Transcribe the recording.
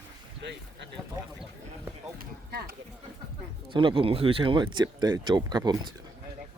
สำหรับผมก็คือใช้คำว่าเจ็บแต่จบครับผม